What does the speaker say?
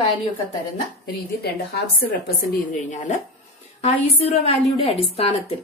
Value ഒക്കെ തരുന്ന രീതിയിൽ രണ്ട് ഹാഫ്സ് റെപ്രസെന്റ് ചെയ്ത് കഴിഞ്ഞാൽ ആ E0 വാല്യൂയുടെ അടിസ്ഥാനത്തിൽ.